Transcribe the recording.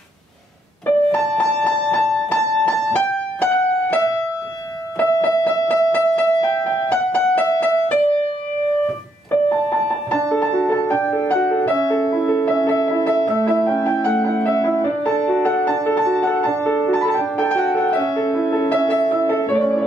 (no speech)